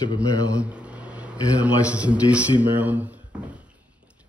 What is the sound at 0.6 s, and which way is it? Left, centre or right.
A man's voice, centre.